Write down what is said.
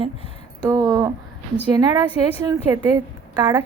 তো যেনারা চেয়েছিলেন খেতে তারা।